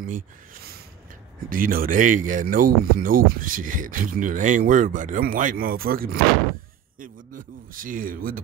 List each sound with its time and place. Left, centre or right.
1.5 s speech: right